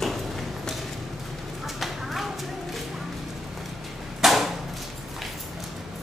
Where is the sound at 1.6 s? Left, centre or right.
Centre.